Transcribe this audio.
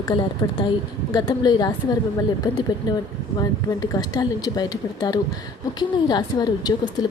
ఏర్పడతాయి. గతంలో ఈ రాశివారు మిమ్మల్ని ఇబ్బంది పెట్టినటువంటి కష్టాల నుంచి బయటపడతారు. ముఖ్యంగా ఈ రాశివారు ఉద్యోగస్తులు.